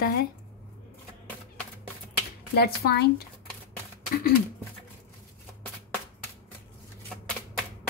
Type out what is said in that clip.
है। Let's find.